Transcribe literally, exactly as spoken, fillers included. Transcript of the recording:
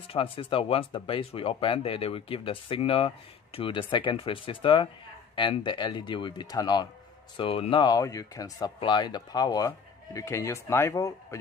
Transistor, once the base will open, they, they will give the signal to the second transistor and the L E D will be turned on. So now you can supply the power. You can use nine volt or